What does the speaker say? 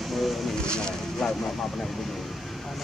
មើលនេះឡើងមកប៉ុណ្ណេះវិញ។